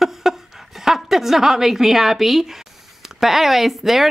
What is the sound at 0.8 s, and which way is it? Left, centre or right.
A woman's voice, centre.